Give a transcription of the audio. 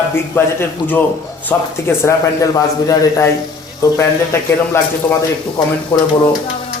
Big বাজেটের পুজো, সব থেকে সেরা প্যান্ডেল বাঁশবেড়িয়ার এটাই। তো প্যান্ডেলটা কেরম লাগছে তোমাদের একটু কমেন্ট করে বলো।